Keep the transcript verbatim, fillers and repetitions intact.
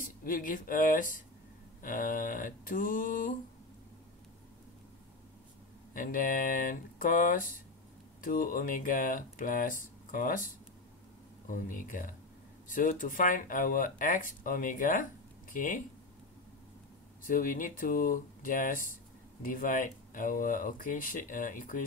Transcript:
Will give us uh, two and then cos two omega plus cos omega. So to find our x omega, okay, so we need to just divide our equation, uh, equation.